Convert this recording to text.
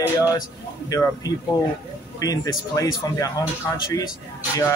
Chaos. There are people being displaced from their home countries. There